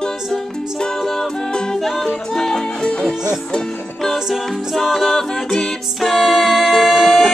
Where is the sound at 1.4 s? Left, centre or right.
Centre.